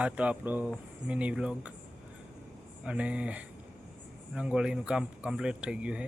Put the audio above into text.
આ તો આપણો મિની વ્લોગ અને રંગોળીનું કામ કમ્પ્લીટ થઈ ગયું છે.